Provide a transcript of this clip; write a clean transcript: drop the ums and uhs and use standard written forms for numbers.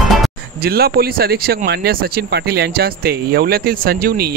जिल्हा पोलीस अधीक्षक मान्य सचिन पाटील यांच्या हस्ते येवल्यातील संजीवनी.